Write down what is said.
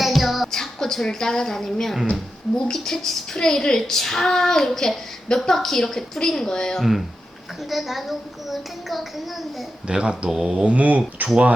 자꾸 저를 따라다니면 모기 퇴치 스프레이를 촥 이렇게 몇 바퀴 이렇게 뿌리는 거예요. 근데 나도 그 생각했는데. 내가 너무 좋아.